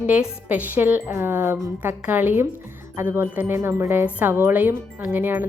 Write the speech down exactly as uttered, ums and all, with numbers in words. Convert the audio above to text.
Special തക്കാളിയും അതുപോലെ തന്നെ നമ്മുടെ സവോളയും അങ്ങനെയാണ്.